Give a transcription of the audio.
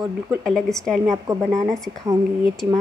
और बिल्कुल अलग स्टाइल में आपको बनाना सिखाऊंगी। ये।